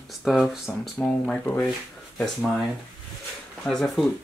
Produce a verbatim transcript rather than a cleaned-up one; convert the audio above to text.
Stuff, some small microwave. That's mine. That's the food.